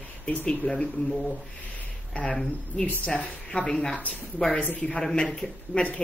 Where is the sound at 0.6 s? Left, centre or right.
Left.